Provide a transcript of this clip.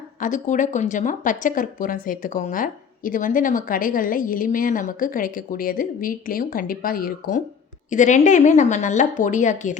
அது கூட கொஞ்சமாக பச்சை கற்பூரம் சேர்த்துக்கோங்க. இது வந்து நம்ம கடைகளில் எளிமையாக நமக்கு கிடைக்கக்கூடியது, வீட்லேயும் கண்டிப்பாக இருக்கும். இது ரெண்டையுமே நம்ம நல்லா பொடியாக்கிடலாம்.